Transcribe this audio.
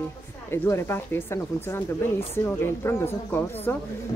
Due reparti che stanno funzionando benissimo, che è il pronto soccorso.